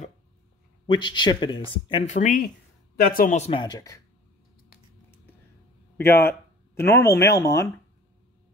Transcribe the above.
Which chip it is. And for me, that's almost magic. We got the normal Mailmon.